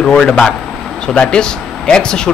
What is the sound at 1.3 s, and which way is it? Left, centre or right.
Speech, centre.